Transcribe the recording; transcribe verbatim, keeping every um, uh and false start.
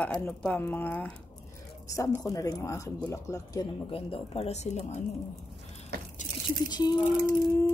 Ano pa, mga sama ko na rin yung aking bulaklak dyan na maganda. O, para silang ano. Chiki chiki ching.